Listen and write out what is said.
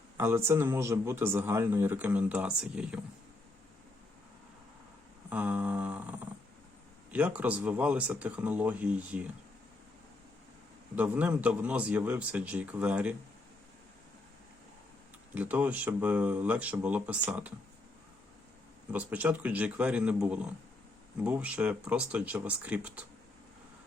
Але це не може бути загальною рекомендацією. Як розвивалися технології? Давним-давно з'явився jQuery для того, щоб легше було писати. Бо спочатку jQuery не було, був ще просто JavaScript.